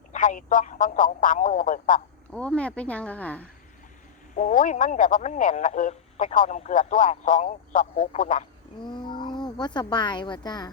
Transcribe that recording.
ไข้ตัวบางสองสามมื้อเบิกทรัพย์ โอ้ แม่เป็นหยังอะค่ะ อุ้ย มันแบบว่ามันแน่นนะ เออ ไปเข้าน้ำเกลือตัว สองสอบปุกพุ้นน่ะ โอ้ บ่สบายบ่จ้า